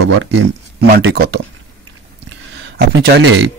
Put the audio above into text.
বরাবর এই মানটি কত। আপনি চাইলে